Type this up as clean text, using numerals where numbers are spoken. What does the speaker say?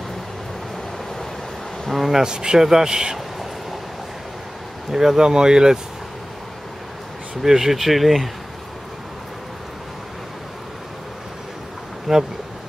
Na sprzedaż. Nie wiadomo, ile sobie życzyli. No,